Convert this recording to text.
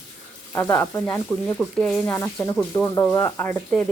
അപ്പം ഞാൻ കുഞ്ഞു കുട്ടിയായി ഞാൻ അച്ഛന് ഫുഡ് കൊണ്ടുപോവുക. അടുത്ത.